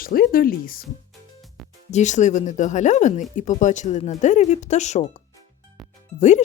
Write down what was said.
Пішли до лісу. Дійшли вони до галявини і побачили на дереві пташок. Вирішили